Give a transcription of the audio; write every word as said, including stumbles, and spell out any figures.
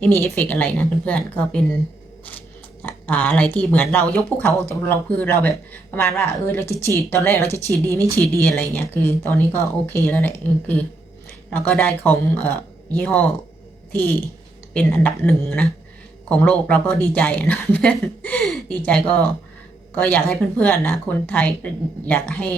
ไม่มีเอฟเฟกต์อะไรนะเพื่อนๆก็เป็น อ่าอะไรที่เหมือนเรายกภูเขาออกจากเราคือเราแบบประมาณว่าเออเราจะฉีดตอนแรกเราจะฉีดดีไม่ฉีดดีอะไรเงี้ยคือ ตอนนี้ก็โอเคแล้วแหละเออคือ เราก็ได้ของเอ่อยี่ห้อที่เป็นอันดับหนึ่งนะ ของโลกเราก็ดีใจนะเพื่อน ดีใจก็ ก็อยากให้เพื่อนๆนะคนไทยอยากให้